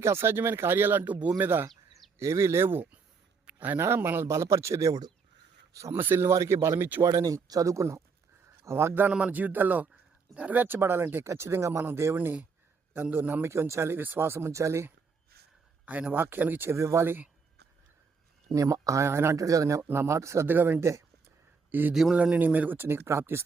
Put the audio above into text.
అసాధ్యమైన కార్యాలు అంటూ భూమి మీద ఏవీ లేవు. ఆయన మనల్ని బలపరిచే దేవుడు, సమస్యల వారికి బలమిచ్చేవాడని చదువుకున్నాం. ఆ వాగ్దానం మన జీవితాల్లో నెరవేర్చబడాలంటే ఖచ్చితంగా మనం దేవుణ్ణి యందు నమ్మిక ఉంచాలి, విశ్వాసం ఉంచాలి, ఆయన వాక్యానికి చెవివ్వాలి. ఆయన అంటాడు కదా, నా మాట శ్రద్ధగా వింటే ఈ దీవులన్నీ నీ మీదకి వచ్చి నీకు ప్రాప్తిస్తాయి.